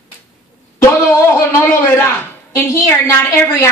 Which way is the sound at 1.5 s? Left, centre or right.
Left.